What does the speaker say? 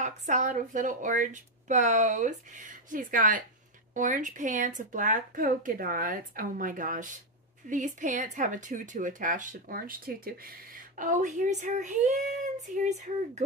On with little orange bows. She's got orange pants with black polka dots. Oh my gosh. These pants have a tutu attached, an orange tutu. Oh, here's her hands. Here's her